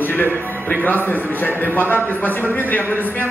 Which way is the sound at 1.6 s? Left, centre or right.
Left.